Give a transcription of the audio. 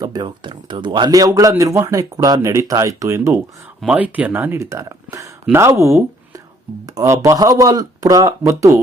ಲಭ್ಯವಾಗ್ತಾ ಇರುವಂತದ್ದು. ಅಲ್ಲಿ ಅವುಗಳ ನಿರ್ವಹಣೆ ಕೂಡ ನಡೀತಾ ಇತ್ತು ಎಂದು ಮಾಹಿತಿಯನ್ನ ನೀಡಿದ್ದಾರೆ. ನಾವು ಬಹವಾಲ್ಪುರ ಮತ್ತು